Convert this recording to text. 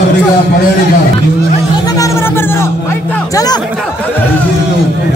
പടയാളിക്കാർ.